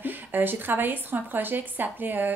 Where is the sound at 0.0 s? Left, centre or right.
Right.